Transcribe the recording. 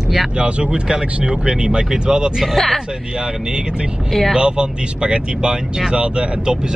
Ja. Ja, zo goed ken ik ze nu ook weer niet. Maar ik weet wel dat ze in de jaren 90 wel van die spaghetti bandjes hadden en topjes.